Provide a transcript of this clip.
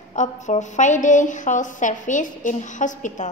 Of providing health service in hospital.